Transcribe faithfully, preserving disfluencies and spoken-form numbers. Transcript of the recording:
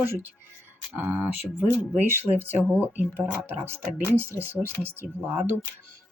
Щоб ви вийшли в цього імператора, в стабільність, ресурсність і владу.